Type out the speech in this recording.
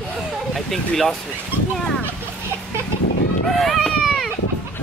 I think we lost her. Yeah.